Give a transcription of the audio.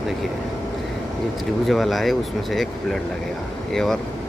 देखिए ये त्रिभुज वाला है, उसमें से एक प्लेट लगेगा ये और।